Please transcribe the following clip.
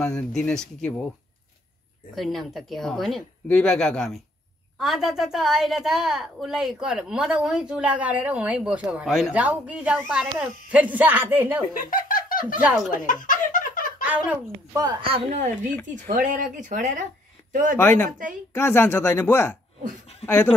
दिनेश कि के भयो? खै नाम त के हो नि? दुई बार गएको हामी। अन्त त अहिले त उसलाई म त उहीँ चुला गाडेर उहीँ बस्यो भनेको, जाऊ कि जाऊ पारेको फेरि जाँदैन जाऊ भनेको। आफ्नो आफ्नो रीति छोडेर कि छोडेर त्यो होइन कहाँ जान्छ त होइन बुवा? यत्रो।